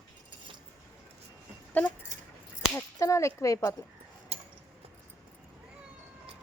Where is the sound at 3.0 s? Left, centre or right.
Left.